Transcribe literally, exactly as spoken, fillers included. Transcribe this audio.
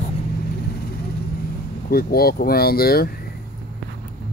Quick walk around there.